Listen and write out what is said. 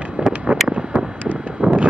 (no speech)